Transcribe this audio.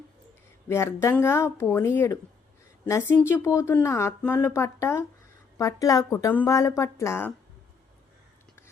వ్యర్థంగా పోనీయడు. నశించిపోతున్న ఆత్మల పట్ల, కుటుంబాల పట్ల.